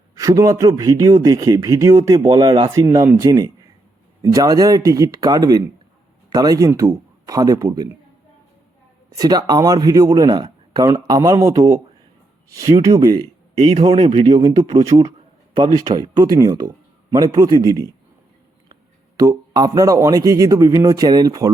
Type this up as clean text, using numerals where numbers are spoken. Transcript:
শুধুমাত্র ভিডিও দেখে, ভিডিওতে বলা রাশির নাম জেনে যারা যারা টিকিট কাটবেন তারাই কিন্তু ফাঁদে পড়বেন। সেটা আমার ভিডিও বলে না, কারণ আমার মতো ইউটিউবে এই ধরনের ভিডিও কিন্তু প্রচুর পাবলিশড হয় প্রতিনিয়ত, মানে প্রতিদিনই। তো আপনারা অনেকেই কিন্তু বিভিন্ন চ্যানেল ফলো